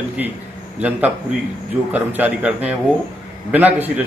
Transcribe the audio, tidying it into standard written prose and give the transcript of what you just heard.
की जनता पूरी जो कर्मचारी करते हैं वो बिना किसी।